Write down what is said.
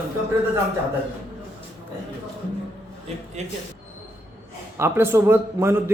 कपड्यातच आमच्या हातात नाही. आपल्यासोबत मैनुद्दीन.